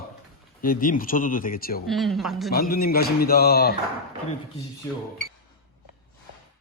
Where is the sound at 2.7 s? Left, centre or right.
Left.